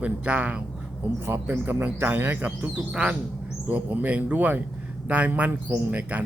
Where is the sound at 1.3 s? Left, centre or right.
Right.